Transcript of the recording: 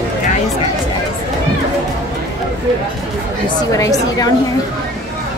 Guys, guys, guys. You see what I see down here?